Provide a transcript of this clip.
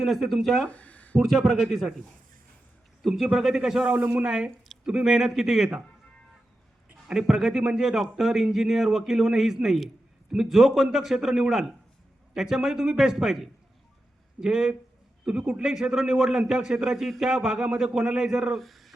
नसते तुमच्या पुढच्या प्रगतीसाठी. तुमची प्रगती कशावर अवलंबून आहे? तुम्ही मेहनत किती घेता. आणि प्रगती म्हणजे डॉक्टर, इंजिनियर, वकील होणं हीच नाही आहे. तुम्ही जो कोणतं क्षेत्र निवडाल त्याच्यामध्ये तुम्ही बेस्ट पाहिजे. जे तुम्ही कुठलंही क्षेत्र निवडलं आणि त्या क्षेत्राची त्या भागामध्ये कोणालाही जर